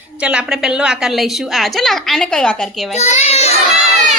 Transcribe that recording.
ચલો, આપણે પહેલો આકાર લઈશું આ. ચલો, આને કયો આકાર કહેવાય?